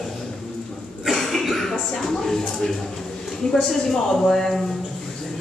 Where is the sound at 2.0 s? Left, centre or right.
Centre.